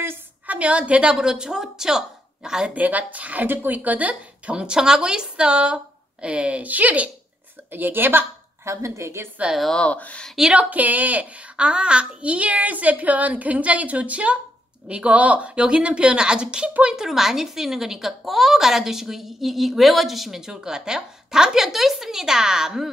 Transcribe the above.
하면 대답으로 좋죠. 아, 내가 잘 듣고 있거든. 경청하고 있어. 예, shoot it. 얘기해봐. 하면 되겠어요. 이렇게 아, ears의 표현 굉장히 좋죠? 이거 여기 있는 표현은 아주 키포인트로 많이 쓰이는 거니까 꼭 알아두시고 외워주시면 좋을 것 같아요. 다음 표현 또 있습니다.